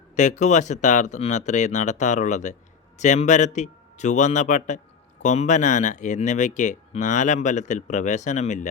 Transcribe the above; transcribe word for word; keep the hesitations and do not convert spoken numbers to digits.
തെക്കുവശത്താണത്രേ നടത്താറുള്ളത്. ചെമ്പരത്തി, ചുവന്ന പട്ട്, കൊമ്പനാന എന്നിവയ്ക്ക് നാലമ്പലത്തിൽ പ്രവേശനമില്ല.